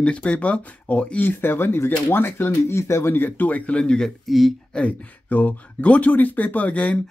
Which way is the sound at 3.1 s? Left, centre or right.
Left.